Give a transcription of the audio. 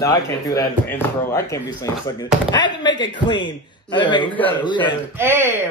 No, I can't do that in the intro. I can't be saying suck it. I have to make it clean. I have to make it clean. Hey.